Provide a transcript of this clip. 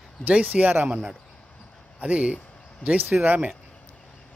జై సియారాం అన్నాడు. అది జై శ్రీరామే.